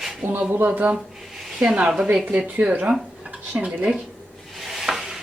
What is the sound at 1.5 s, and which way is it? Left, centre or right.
Speech, right.